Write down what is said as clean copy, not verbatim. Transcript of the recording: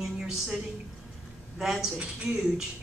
In your city, that's a huge